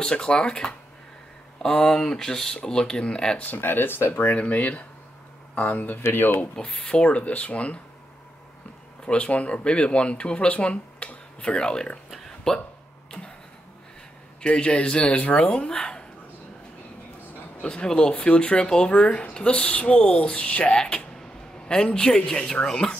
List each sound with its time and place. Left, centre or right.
0.0 s speech: centre
3.3 s speech: left
4.4 s speech: left
6.0 s speech: left
6.5 s speech: centre
9.0 s speech: centre
14.4 s speech: left
17.6 s speech: left